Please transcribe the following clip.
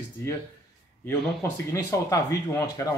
dias. E eu não consegui nem soltar vídeo ontem, que era